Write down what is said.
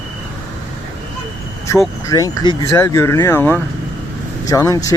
Çok renkli, güzel görünüyor ama canım.